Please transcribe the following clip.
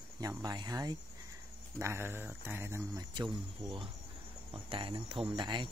ញ៉ាំបាយហើយដើរតែនឹងមកជុំព្រោះតែនឹងធំដែរ។